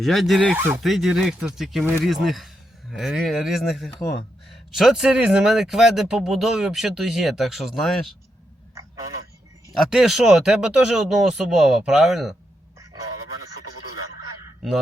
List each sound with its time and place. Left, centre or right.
0.0 s speech: centre
0.5 s speech: right
0.8 s speech: centre
9.7 s speech: centre